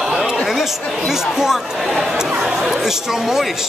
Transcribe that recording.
And this pork is still moist.